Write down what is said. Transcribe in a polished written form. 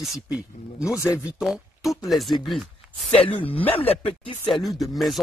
Nous invitons toutes les églises, cellules, même les petites cellules de maison.